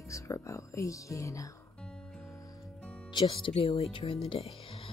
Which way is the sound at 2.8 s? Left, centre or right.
Centre.